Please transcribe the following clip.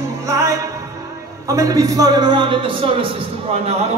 Light. I'm meant to be floating around in the solar system right now. I don't